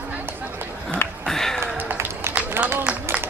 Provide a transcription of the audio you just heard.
Werbung.